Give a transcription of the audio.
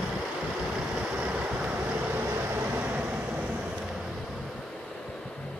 (no speech)